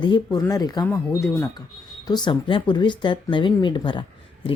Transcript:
कधीही पूर्ण रिकामा होऊ देऊ नका. तो संपण्यापूर्वीच त्यात नवीन मीठ भरा.